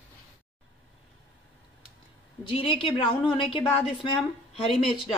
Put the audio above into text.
जीरे के ब्राउन होने के बाद इसमें हम हरी मिर्च